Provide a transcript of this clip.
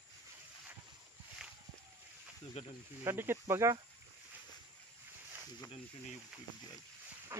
Kadikit baga. Nagadan sinuyog ko di ay.